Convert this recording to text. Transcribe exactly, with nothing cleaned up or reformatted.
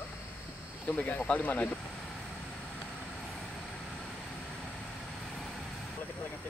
Itu backing vokal di mana aja?